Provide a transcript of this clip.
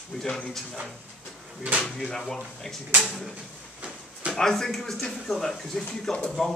We don't need to know. We only knew that one, x equals 30. I think it was difficult that, because if you got the wrong